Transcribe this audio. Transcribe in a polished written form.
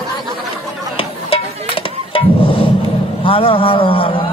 Halo, halo, halo.